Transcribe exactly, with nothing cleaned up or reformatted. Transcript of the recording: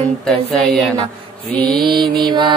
Shayana Srinivasa.